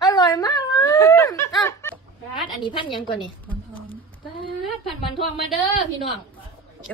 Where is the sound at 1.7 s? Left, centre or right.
Centre.